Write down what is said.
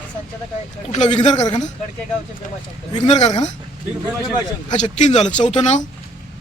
संचालक आहे. कुठला विघ्नहर कारखाना? खडकेगावचे भीमाशंकर. विघ्नहर कारखाना. अच्छा, तीन झालं. चौथं नाव?